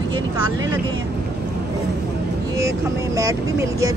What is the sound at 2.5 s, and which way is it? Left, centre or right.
Speech, centre.